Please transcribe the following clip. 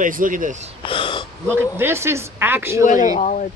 Guys, look at this. Look at this is actually.